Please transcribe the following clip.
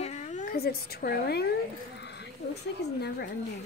Because it's twirling. It looks like it's never ending.